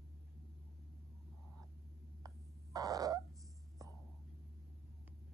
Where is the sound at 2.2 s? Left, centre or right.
Centre.